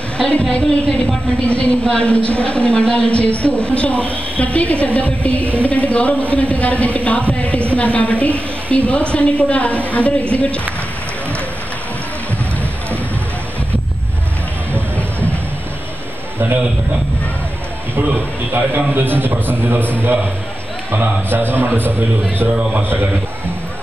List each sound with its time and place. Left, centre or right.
0.2 s a woman's voice: centre
14.7 s music: left
18.0 s a man's voice: right
20.9 s a man's voice: right